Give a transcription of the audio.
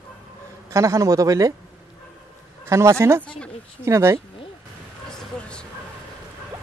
खाना खानुभयो तपाईँले? खानु भएको छैन? किन दाइ?